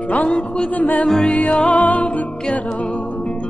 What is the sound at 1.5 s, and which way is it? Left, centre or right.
Music, left.